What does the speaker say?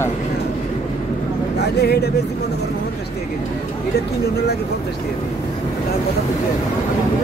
তাহলে এটা বেশি মনে করেন 50 টাকা কেজি, এটা কিনে লাগে 50 টাকা। তার কথা বলছে।